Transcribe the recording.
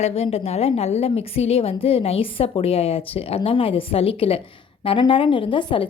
அளவுன்றதுனால நல்ல மிக்சிலே வந்து நைஸாக பொடியாயாச்சு. அதனால நான் இதை சலிக்கலை. நர நரன்னு இருந்தால்.